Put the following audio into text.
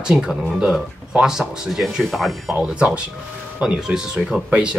尽可能的花少时间去打理包的造型，让你随时随刻背起来。